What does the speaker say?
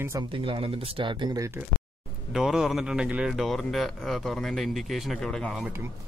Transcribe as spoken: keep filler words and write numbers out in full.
സംതിങ്ങിലാണ് ഇതിന്റെ starting rate. Door തുറന്നിട്ടുണ്ടെങ്കിൽ ഡോറിന്റെ തുറന്നതിന്റെ indication ഒക്കെ ഇവിടെ കാണാൻ പറ്റും.